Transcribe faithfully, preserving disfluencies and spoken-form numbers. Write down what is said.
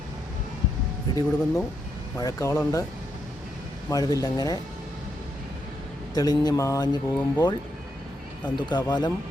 ഇടി കൊടുക്കുന്നു, മഴക്കാളുണ്ട്. മഴവില്ലങ്ങനെ തെളിഞ്ഞ് മാഞ്ഞു പോകുമ്പോൾ തന്തുക്കാപാലം.